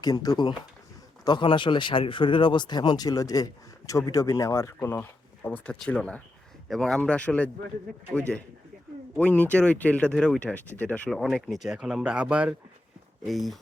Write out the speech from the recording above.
কিন্তু তখন আসলে শরীরের অবস্থা এমন ছিল যে ছবি টবি নেওয়ার কোনো অবস্থা ছিল না। এবং আমরা আসলে ওই যে ওই নিচের ওই ট্রেলটা ধরে উঠে আসছি, যেটা আসলে অনেক নিচে। এখন আমরা আবার এই